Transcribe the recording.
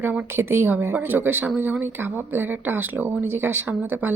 আমার খেতেই হবে। পরে চোখের সামনে যখন এই কাবাব প্ল্যাটারটা আসলো, ও নিজেকে আর সামলাতে পারল।